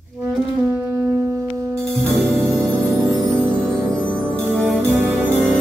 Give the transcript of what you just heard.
(no speech)